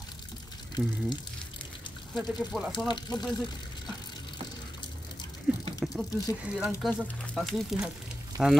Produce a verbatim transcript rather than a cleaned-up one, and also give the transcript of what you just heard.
Uh-huh. Fíjate que por la zona no pensé, no pensé que hubieran casas así, fíjate. Ah, no.